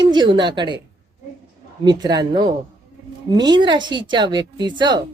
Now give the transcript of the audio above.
जीवनाकडे. मित्रांनो, मीन राशीच्या व्यक्तीचं.